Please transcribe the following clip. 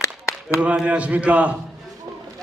여러분 안녕하십니까?